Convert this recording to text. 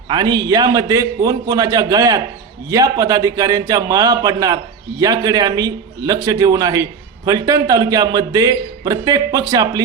आणि यामध्ये कोण कोणाच्या गळ्यात या पदाधिकाऱ्यांच्या माळा पडणार याकडे आम्ही लक्ष ठेवून आहे. फलटण तालुक्यामध्ये प्रत्येक पक्ष आपली.